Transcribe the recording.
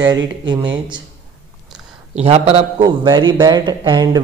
Edit image. यहाँ पर आपको very bad and.